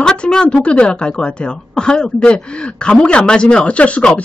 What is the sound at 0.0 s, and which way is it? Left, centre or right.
Speech, centre.